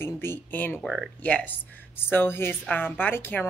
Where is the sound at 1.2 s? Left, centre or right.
Centre.